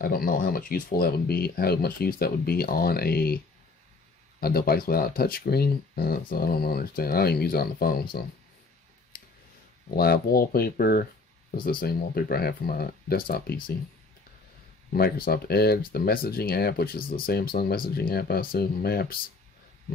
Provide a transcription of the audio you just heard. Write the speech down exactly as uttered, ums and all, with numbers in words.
I don't know how much useful that would be, how much use that would be on a, a device without a touchscreen. Uh, so I don't understand. I don't even use it on the phone. So live wallpaper. This is the same wallpaper I have for my desktop P C. Microsoft Edge, the messaging app, which is the Samsung messaging app, I assume. Maps,